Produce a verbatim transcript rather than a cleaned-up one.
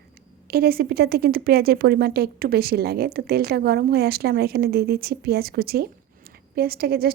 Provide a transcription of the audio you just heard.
এই রেসিপিটাতে কিন্তু পেঁয়াজের পরিমাণটা একটু বেশি লাগে। তো তেলটা গরম হয়ে আসলে আমরা এখানে দিয়ে দিচ্ছি পেঁয়াজ কুচি। পেঁয়াজটাকে জাস্ট